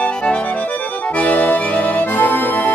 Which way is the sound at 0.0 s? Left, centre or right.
Left.